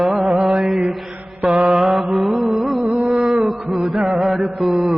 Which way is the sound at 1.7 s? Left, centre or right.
Right.